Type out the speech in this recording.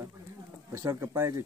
Pasal kapai.